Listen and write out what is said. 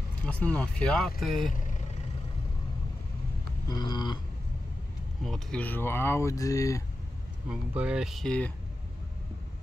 В основном фиаты. Вот вижу Audi, Бэхи.